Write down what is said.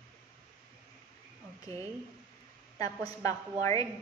Okay. Tapos backward.